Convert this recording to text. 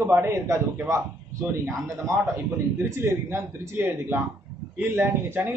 பாடே இருக்காது, ஓகேவா? ஸோ நீங்கள் அந்தந்த மாவட்டம், இப்போ நீங்கள் திருச்சியில் இருக்கீங்கன்னா திருச்சியிலே எழுதிக்கலாம். இல்லை நீங்கள் சென்னையில்.